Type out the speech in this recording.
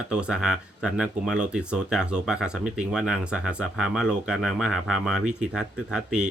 Saha sanaṅkumāro tisso ca sopāga samitiṃ vanaṃ. Sahassabrahmalokānaṃ mahābrahmābhitiṭṭhati,